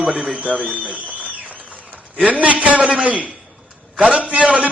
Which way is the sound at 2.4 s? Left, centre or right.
Right.